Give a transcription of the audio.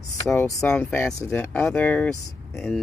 So some faster than others, and